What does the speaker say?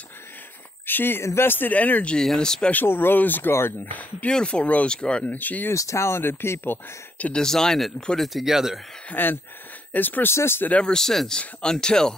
She invested energy in a special rose garden, beautiful rose garden. She used talented people to design it and put it together. And it's persisted ever since until.